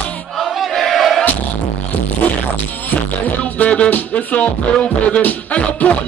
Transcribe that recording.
Yeah, to the hill, baby. It's all real, baby. Hey, yo, boy.